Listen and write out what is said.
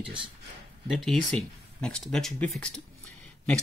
That he is saying. Next, that should be fixed. Next.